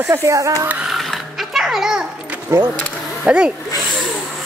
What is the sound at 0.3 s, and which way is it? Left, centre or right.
Speech, right.